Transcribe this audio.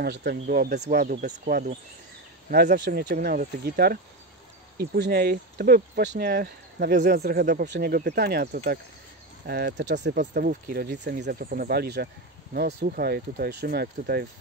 Że to było bez ładu, bez składu. No ale zawsze mnie ciągnęło do tych gitar. I później, to był właśnie, nawiązując trochę do poprzedniego pytania, to tak te czasy podstawówki. Rodzice mi zaproponowali, że no słuchaj, tutaj Szymek, tutaj